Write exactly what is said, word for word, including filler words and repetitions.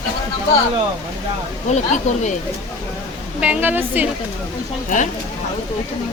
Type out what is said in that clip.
বলো কি করবে? ব্যাঙ্গালোর সিল্ক। হ্যাঁ।